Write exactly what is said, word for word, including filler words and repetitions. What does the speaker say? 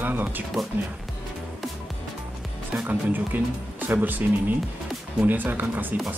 Logic boardnya. Saya akan tunjukin, saya bersihin ini, kemudian saya akan kasih pas.